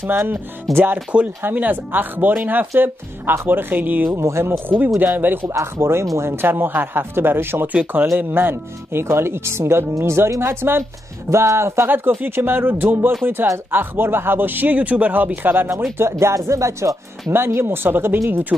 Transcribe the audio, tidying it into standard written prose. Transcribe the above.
من در کل همین از اخبار این هفته. اخبار خیلی مهم و خوبی بودن، ولی خب اخبارهای مهمتر ما هر هفته برای شما توی کانال من، یعنی کانال ایکس میلاد می‌ذاریم حتما، و فقط کافیه که من رو دنبال کنید تا از اخبار و حواشی یوتیوبرها بی‌خبر نمونید. در ضمن بچه‌ها، من یه مسابقه بین.